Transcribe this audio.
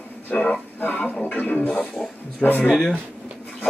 It's wrong video.